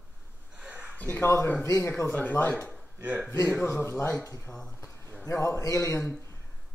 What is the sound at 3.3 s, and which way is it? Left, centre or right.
Speech, left.